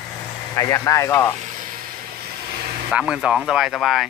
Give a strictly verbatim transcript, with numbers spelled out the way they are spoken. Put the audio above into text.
ใครอยากได้ก็ สามหมื่นสองสบายสบาย